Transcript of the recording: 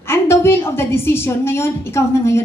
And the will of the decision, ngayon, ikaw na ngayon.